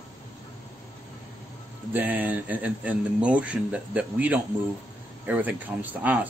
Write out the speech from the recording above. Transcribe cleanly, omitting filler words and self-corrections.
Then and the motion that we don't move, everything comes to us.